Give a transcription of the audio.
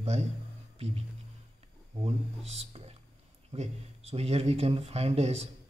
By PB whole square. Okay, so here we can find as.